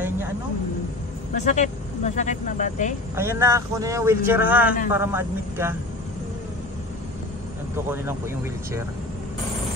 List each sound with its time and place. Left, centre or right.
1.3 s speech: left
3.2 s speech: centre
7.7 s speech: centre